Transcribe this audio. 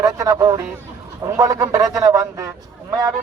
பிரச்சனை கூடி உங்களுக்கும் பிரச்சனை வந்து உண்மையாவே.